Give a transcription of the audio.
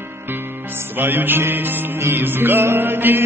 Свою честь не изгадит.